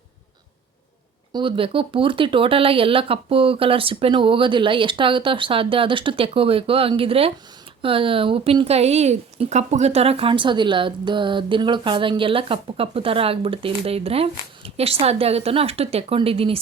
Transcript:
ಊದಬೇಕು. ಪೂರ್ತಿ ಟೋಟಲಾಗಿ ಎಲ್ಲ ಕಪ್ಪು ಕಲರ್ ಸಿಪ್ಪೆನೂ ಹೋಗೋದಿಲ್ಲ. ಎಷ್ಟಾಗುತ್ತೋ ಅಷ್ಟು ಸಾಧ್ಯ ಆದಷ್ಟು ತೆಕ್ಕೋಬೇಕು. ಹಂಗಿದ್ರೆ ಉಪ್ಪಿನಕಾಯಿ ಕಪ್ಪು ಥರ ಕಾಣಿಸೋದಿಲ್ಲ. ದಿನಗಳು ಕಳೆದಂಗೆಲ್ಲ ಕಪ್ಪು ಕಪ್ಪು ಥರ ಆಗಿಬಿಡುತ್ತೆ. ಇಲ್ಲದೆ ಇದ್ದರೆ ಎಷ್ಟು ಸಾಧ್ಯ ಆಗುತ್ತೋ ಅಷ್ಟು ತೆಕ್ಕೊಂಡಿದ್ದೀನಿ.